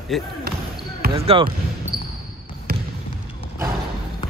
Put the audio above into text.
Let's go.